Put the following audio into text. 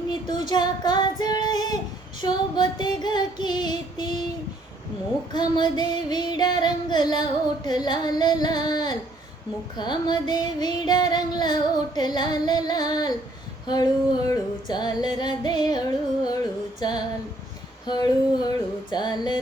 तुझ्या काजळ हे शोभते ग किती. मुखामध्ये विडा रंगला ओठ लाल लाल, मुखामध्ये विडा रंगला ओठ लाल लाल. हळूहळू चाल राधे हळूहळू चाल, हळूहळू चाल.